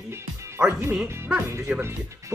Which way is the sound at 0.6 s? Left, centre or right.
Centre.